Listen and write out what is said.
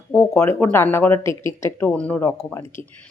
ও করে, ওর রান্না করার টেকনিকটা একটু অন্য রকম আর কি।